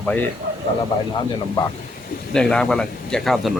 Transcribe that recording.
ไว้การระบายน้ำเนี่ยลำบาก เนื่องน้ำกำลังจะข้ามถนน